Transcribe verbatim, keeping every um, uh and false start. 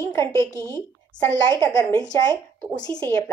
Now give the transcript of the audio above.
घंटे की ही सनलाइट अगर मिल जाए तो उसी से ये।